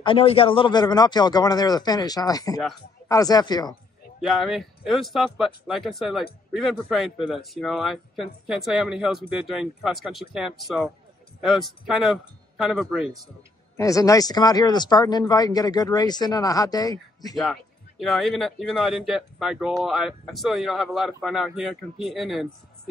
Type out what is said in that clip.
I know you got a little bit of an uphill going in there to the finish. Huh? Yeah. How does that feel? Yeah, I mean, it was tough, but like I said, like we've been preparing for this. You know, I can't tell you how many hills we did during cross country camp, so it was kind of a breeze. So. And is it nice to come out here to the Spartan Invite and get a good race in on a hot day? Yeah. You know, even though I didn't get my goal, I still, you know, have a lot of fun out here competing and,